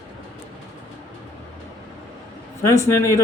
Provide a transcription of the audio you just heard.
friends, నేను ఈరోజు